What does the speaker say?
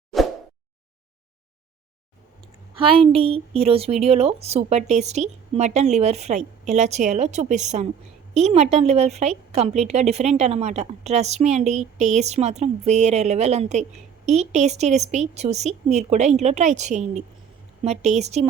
Hi అండి, ఈరోజు వీడియోలో super tasty mutton liver fry ఎలా చేయాలో చూపిస్తాను. ఈ mutton liver fry కంప్లీట్గా డిఫరెంట్ అన్నమాట. ట్రస్ట్ మీ అండి, టేస్ట్ మాత్రం వేరే లెవెల్ అంతే. ఈ టేస్టీ రెసిపీ చూసి మీరు కూడా ఇంట్లో ట్రై చేయండి. మరి టేస్టీ.